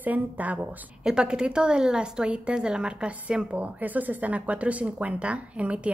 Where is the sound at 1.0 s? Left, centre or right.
Right.